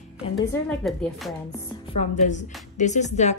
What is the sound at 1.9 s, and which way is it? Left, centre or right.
A woman's voice, left.